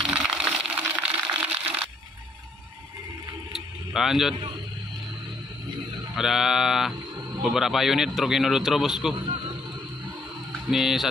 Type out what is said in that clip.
Lanjut. Ada beberapa unit truk Hino Dutro bosku. Ini.